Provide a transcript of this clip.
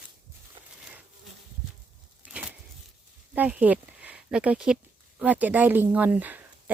ได้เห็ดแล้วก็คิดว่าจะได้ลิงงอน